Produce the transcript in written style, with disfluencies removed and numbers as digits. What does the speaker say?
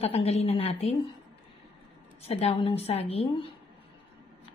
Tatanggalin na natin sa dahon ng saging.